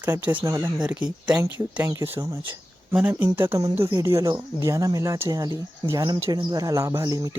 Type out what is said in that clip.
Subscribe చేసిన వాళ్ళందరికీ thank you, thank you so much. మనం ఇంతకుముందు వీడియోలో ధ్యానం ఎలా చేయాలి, ధ్యానం చేయడం ద్వారా లాభాలు ఏమిటి.